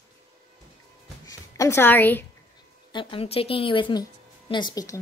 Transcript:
I'm sorry. I'm taking you with me. No speaking.